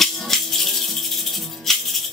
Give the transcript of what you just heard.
(no speech)